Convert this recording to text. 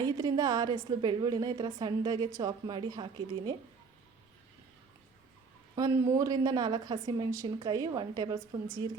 5ರಿಂದ 6 ಎಸಳು ಬೆಳ್ಳುಳ್ಳಿನ ಈ ಥರ ಸಣ್ಣದಾಗೆ ಚಾಪ್ ಮಾಡಿ ಹಾಕಿದ್ದೀನಿ. ಒಂದು 3ರಿಂದ 4 ಹಸಿಮೆಣ್ಸಿನ್ಕಾಯಿ, 1 ಟೇಬಲ್ ಸ್ಪೂನ್ ಜೀರಿಗೆ.